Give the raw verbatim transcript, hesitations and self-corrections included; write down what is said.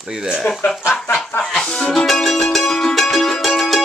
Look at that.